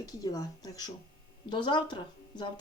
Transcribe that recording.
Такі діла. Так що до завтра. Завтра.